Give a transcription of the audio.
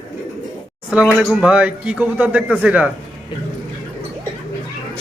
আসসালামু আলাইকুম ভাই, কি কবুতর দেখতেছি এটা?